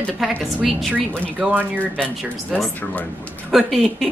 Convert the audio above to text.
To pack a sweet treat when you go on your adventures. This Watch your language. Pudding.